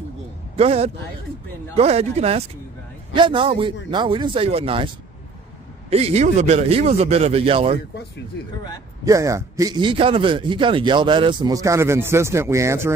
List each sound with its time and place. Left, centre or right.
0.6 s a man's voice: right
5.9 s a man's voice: right
9.0 s a man's voice: centre